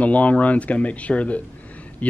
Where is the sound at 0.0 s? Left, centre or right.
Left.